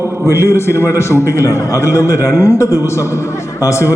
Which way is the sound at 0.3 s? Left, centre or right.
Left.